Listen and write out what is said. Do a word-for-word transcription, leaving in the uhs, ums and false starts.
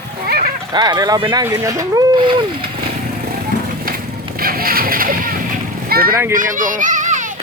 อ่าเดี๋ยวเราไปนั่งกินกันตรงนู้น เดี๋ยวไปนั่งกินกันตรง